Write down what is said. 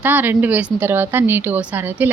రెండు వేసిన తర్వాత నీట్గా ఒకసారి అయితే.